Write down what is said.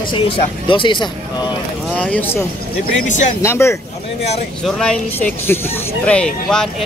Sa isa. 12 isa. Ayos ah. May previous yan. Number? Ano yung may-ari? 0963 18.